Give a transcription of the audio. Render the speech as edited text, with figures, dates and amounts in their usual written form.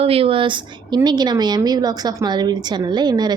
viewers, இன்றைக்கி நம்ம MP vlogs of Malarvizhi சேனலில் என்ன